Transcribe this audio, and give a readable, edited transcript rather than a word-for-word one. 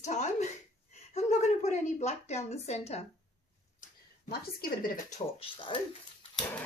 Time. I'm not going to put any black down the center. Might just give it a bit of a torch though.